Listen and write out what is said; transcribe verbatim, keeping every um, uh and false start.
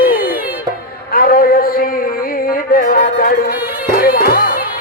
আরো এসি দেওয়া গাড়ি। আরে বাহ!